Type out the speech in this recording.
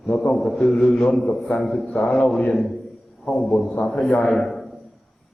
เราต้องกระตือรือร้นกับการศึกษาเล่าเรียนท่องบนสาธยาย